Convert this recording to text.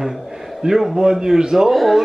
You're 1 years old.